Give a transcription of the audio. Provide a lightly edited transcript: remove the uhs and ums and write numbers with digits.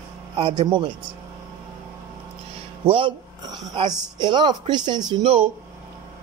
At the moment. Well, as a lot of Christians you know,